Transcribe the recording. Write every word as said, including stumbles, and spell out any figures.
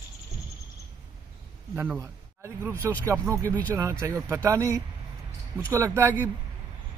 धन्यवाद। शारीरिक रूप से उसके अपनों के बीच रहना चाहिए। और पता नहीं, मुझको लगता है कि।